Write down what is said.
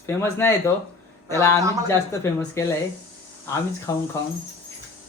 Famous नाही तो, त्याला आम्हीच जास्त फेमस केलंय, आम्हीच खाऊन खाऊन.